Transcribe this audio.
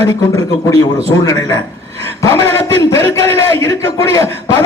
கொண்டிருக்கக்கூடிய ஒரு சூழ்நிலையில தமிழகத்தின் தெருக்களிலே இருக்கக்கூடிய